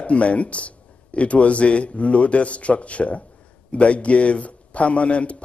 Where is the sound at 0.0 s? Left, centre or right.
Left.